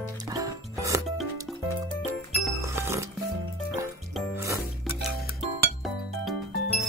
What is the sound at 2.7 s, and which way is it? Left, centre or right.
Music, centre.